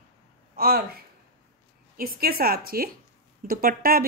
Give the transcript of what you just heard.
और इसके साथ ये दुपट्टा।